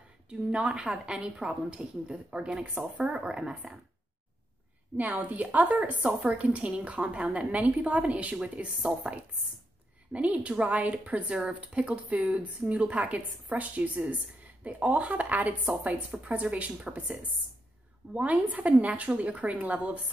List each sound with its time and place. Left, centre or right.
0.3 s speech: right
4.9 s speech: right